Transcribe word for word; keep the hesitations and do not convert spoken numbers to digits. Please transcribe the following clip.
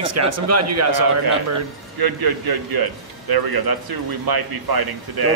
Thanks, guys. I'm glad you guys all remembered. Good, good, good, good. There we go. That's who we might be fighting today.